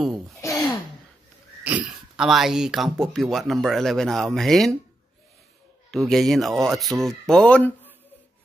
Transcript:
Ama hi Kangpokpi ward number 11 a um ahin. Tu geiyin a-o achul pon.